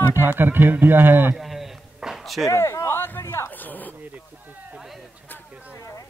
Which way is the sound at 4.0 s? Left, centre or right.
Right.